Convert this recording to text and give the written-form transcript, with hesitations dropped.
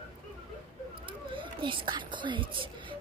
This got glitch.